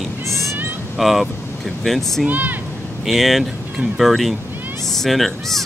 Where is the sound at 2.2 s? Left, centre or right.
Right.